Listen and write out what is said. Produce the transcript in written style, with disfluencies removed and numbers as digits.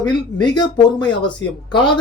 மிக பொறுமை அவசியம். காதல்.